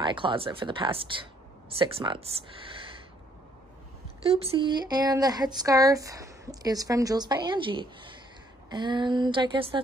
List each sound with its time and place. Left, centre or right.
0.0 s speech: centre
4.2 s speech: centre